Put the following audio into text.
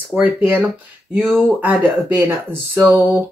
Scorpion, you had been so